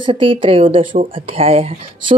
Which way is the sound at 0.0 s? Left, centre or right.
Centre.